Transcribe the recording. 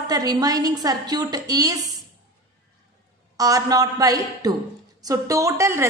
The remaining circuit is R0 by 2. So total